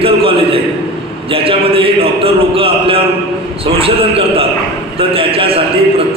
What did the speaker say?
Medical college आहे, ज्याच्यामध्ये doctor लोक आपल्यावर संशोधन करतात, तर त्याच्यासाठी.